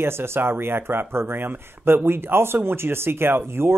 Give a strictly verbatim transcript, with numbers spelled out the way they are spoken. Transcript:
S S I React Right program, but we also want you to seek out your